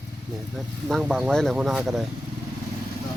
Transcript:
นี่นั่งบังไว้เลยหัวหน้าก็ได้